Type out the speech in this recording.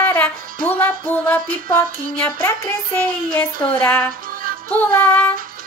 Pula, pula, pipoquinha pra crescer e estourar. Pula.